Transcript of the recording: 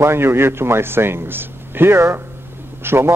Incline your ear to my sayings. Here, Shlomo.